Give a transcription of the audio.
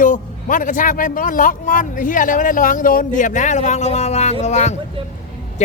อยู่ม่อนกระชากไปม่อนล็อกม่อนเฮียอะไรไม่ได้ระวังโดนเบียบนะระวังระวังระวังระวัง